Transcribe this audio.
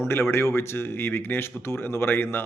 എവിടെയോ വെച്ച് ഈ വിഘ്നേഷ് പുത്തൂർ എന്ന് പറയുന്ന